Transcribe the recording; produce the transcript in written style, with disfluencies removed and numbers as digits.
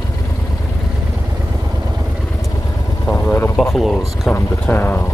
Colorado Buffaloes come to town.